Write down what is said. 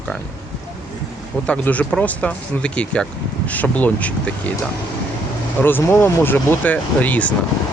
Отак дуже просто, ну, такий як шаблончик такий, да. Розмова може бути різна.